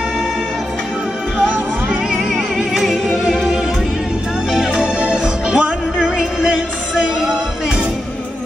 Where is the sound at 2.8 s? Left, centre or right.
Centre.